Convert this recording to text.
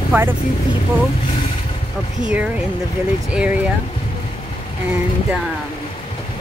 Quite a few people up here in the village area, and.